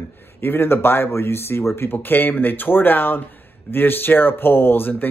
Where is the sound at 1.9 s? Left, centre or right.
Left.